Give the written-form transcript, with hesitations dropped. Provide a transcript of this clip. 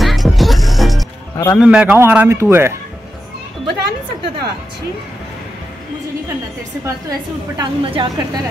हरामी मैं कहूँ, हरामी तू है। तो बता नहीं सकता था। छी, मुझे नहीं करना तेरे से बात, तो ऐसे उटपटांग मजाक करता रहता।